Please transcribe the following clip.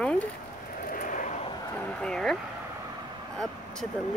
Down there, up to the